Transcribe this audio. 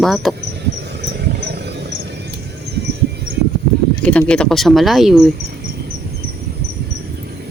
Batok. Kitang-kita ko sa malayo eh.